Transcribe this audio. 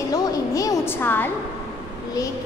लो इन्हें उछाल। लेकिन।